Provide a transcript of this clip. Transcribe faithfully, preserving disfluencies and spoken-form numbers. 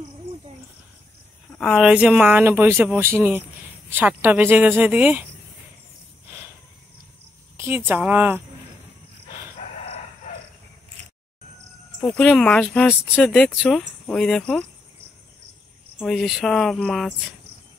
আর ওই যে মা এনে বসে বসি নিয়ে, সাতটা বেজে গেছে এদিকে। কি জ্বালা। পুকুরে মাছ ভাসছে দেখছো? ওই দেখো, ওই যে সব মাছ।